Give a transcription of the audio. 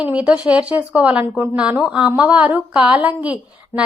నేను మీతో షేర్ చేసుకోవాలనుకుంటున్నాను. ఆ అమ్మవారు కాలంగి